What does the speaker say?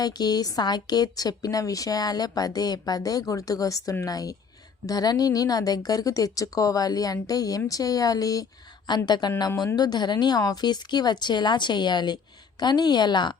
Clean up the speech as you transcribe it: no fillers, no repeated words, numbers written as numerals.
కి సాకేత్ చెప్పిన విషయాలే పదే పదే గుర్తుకొస్తున్నాయి. ధరణిని నా దగ్గరకు తెచ్చుకోవాలి అంటే ఏం చేయాలి? అంతకన్నా ముందు ధరణి ఆఫీస్కి వచ్చేలా చేయాలి. కానీ ఎలా?